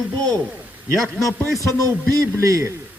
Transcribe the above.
Любов, як написано в Біблії.